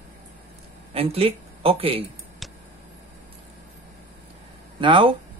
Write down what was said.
And click OK. Now,